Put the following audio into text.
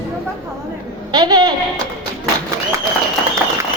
Evet.